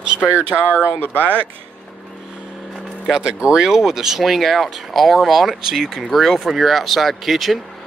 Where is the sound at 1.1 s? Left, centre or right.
Right.